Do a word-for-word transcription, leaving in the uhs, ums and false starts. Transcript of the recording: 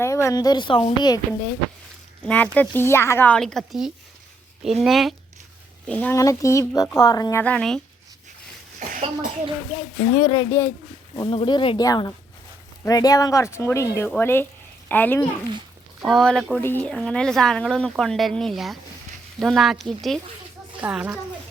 വെന്തൊരു sound കേൾക്കുന്നുണ്ട്. നേരത്തെ തീ ആകെ ആളിക്കത്തി. പിന്നെ പിന്നെ അങ്ങനെ തീ ഇപ്പോൾ കുറഞ്ഞതാണ്. നമുക്ക് റെഡി. ഇനി റെഡി ആയി, ഒന്നുകൂടി റെഡി ആവണം. റെഡി ആവാൻ കുറച്ചും കൂടി ഉണ്ട്. ഓലെ അലും ഓലക്കൊടി അങ്ങനെയുള്ള സാധനങ്ങളൊന്നും കൊണ്ടുവരുന്നില്ല. ഇതൊന്നാക്കിയിട്ട് കാണാം.